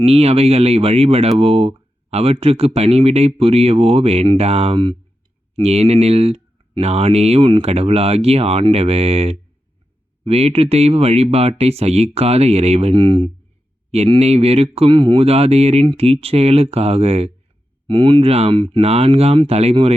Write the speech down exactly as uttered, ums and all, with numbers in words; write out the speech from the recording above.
நீ அவைகளை வழிபடவோ அவற்றுக்குப் பணிவிடை புரியவோ வேண்டாம். ஏனெனில் நானே உன் கடவுளாகிய ஆண்டவர். வேற்று தெய்வ வழிபாட்டை சகிக்காத இறைவன். என்னை வெறுக்கும் மூதாதையரின் தீச்செயலுக்காக மூன்றாம் நான்காம் தலைமுறை.